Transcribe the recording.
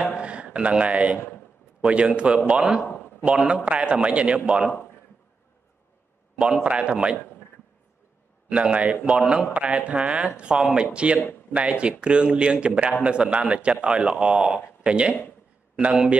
ហ្នឹងហើយ ព្រោះយើងធ្វើបុណ្យ បុណ្យហ្នឹងប្រែថាម៉េចញោម? បុណ្យប្រែថាម៉េច? ហ្នឹងហើយ បុណ្យហ្នឹងប្រែថាធម្មជាតិដែលជាគ្រឿងលាងចម្រះនៅសន្តានចិត្តឲ្យល្អ ឃើញទេ? នឹងមាន។